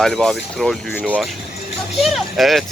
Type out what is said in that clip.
Galiba bir troll düğünü var. Evet.